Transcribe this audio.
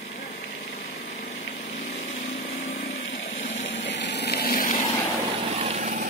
(no speech)